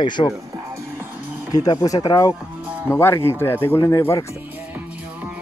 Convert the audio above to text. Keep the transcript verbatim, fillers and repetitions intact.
Šok. Kitą pusę trauk. Nu vargink tu ją, tegul jinai vargsta.